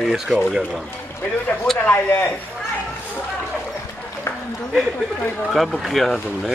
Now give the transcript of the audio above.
इसका हो गया काम। ไม่รู้จะพูดอะไรเลย कब किया था तुमने?